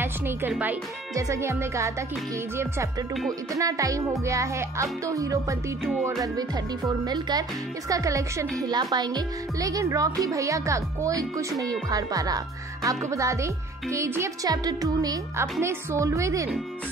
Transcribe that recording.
Match नहीं कर पाई। जैसा कि हमने कहा था कि KGF chapter 2 को इतना टाइम हो गया है, अब तो हीरोपंती 2 और रनवे 34 मिलकर इसका कलेक्शन हिला पाएंगे, लेकिन रॉकी भैया का कोई कुछ नहीं उखाड़ पा रहा। आपको बता दें KGF chapter 2 ने अपने 16वें दिन